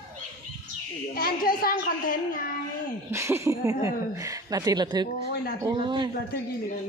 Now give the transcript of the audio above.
แอนช่วยสร้างคอนเทนต์ไง นาทีระทึก โอ้ยนาทีระทึกระทึกอีหลี